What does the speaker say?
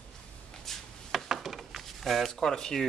There's quite a few